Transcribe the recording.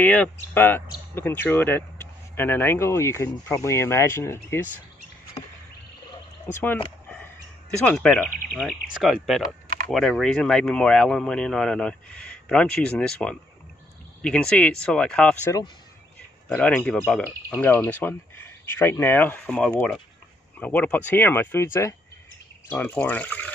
Here, but looking through it at an angle, you can probably imagine it is. This one's better, right? This guy's better. For whatever reason, maybe more alum went in, I don't know. But I'm choosing this one. You can see it's sort of like half settled, but I don't give a bugger. I'm going this one straight now for my water. My water pot's here and my food's there, so I'm pouring it.